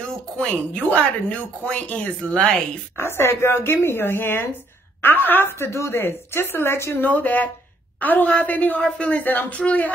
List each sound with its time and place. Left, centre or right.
0.5 s speech: left
3.0 s a woman's voice: left
5.5 s speech: left
7.0 s speech: left